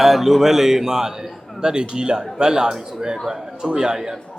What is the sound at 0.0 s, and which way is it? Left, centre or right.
A man's voice, centre.